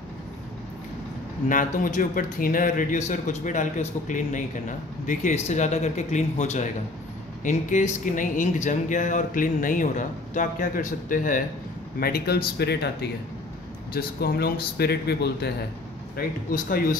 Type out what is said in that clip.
ना तो मुझे ऊपर थिनर, रिड्यूसर कुछ भी डाल के उसको क्लीन नहीं करना। देखिए इससे ज़्यादा करके क्लीन हो जाएगा। इन केस कि नहीं इंक जम गया है और क्लीन नहीं हो रहा, तो आप क्या कर सकते हैं, मेडिकल स्पिरिट आती है जिसको हम लोग स्पिरिट भी बोलते हैं, राइट, उसका यूज़।